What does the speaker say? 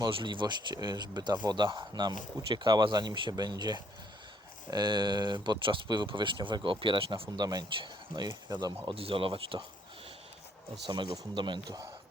Możliwość, żeby ta woda nam uciekała, zanim się będzie podczas spływu powierzchniowego opierać na fundamencie. No i wiadomo, odizolować to od samego fundamentu.